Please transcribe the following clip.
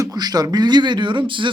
Kuşlar bilgi veriyorum size.